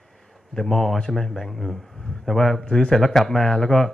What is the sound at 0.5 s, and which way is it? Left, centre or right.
Speech, left.